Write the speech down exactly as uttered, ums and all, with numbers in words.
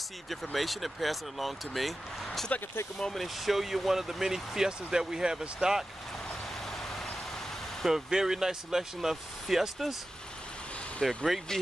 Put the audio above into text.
Received information and passed it along to me. Just like to take a moment and show you one of the many Fiestas that we have in stock. We have a very nice selection of Fiestas. They're great vehicles.